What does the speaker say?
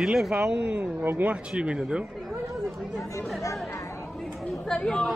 E levar algum artigo, entendeu?